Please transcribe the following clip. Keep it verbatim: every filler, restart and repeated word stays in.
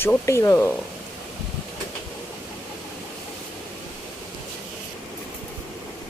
Jotil.